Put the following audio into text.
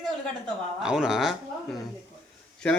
ఉల్లిగడ్డలతో బావా. అవునా? శనగ.